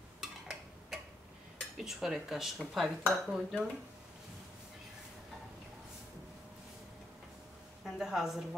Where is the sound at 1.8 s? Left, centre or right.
Centre.